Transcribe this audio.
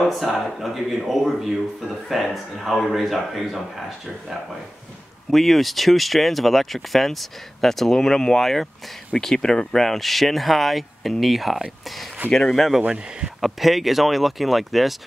Outside, and I'll give you an overview for the fence and how we raise our pigs on pasture that way. We use 2 strands of electric fence, that's aluminum wire. We keep it around shin high and knee high. You got to remember, when a pig is only looking like this,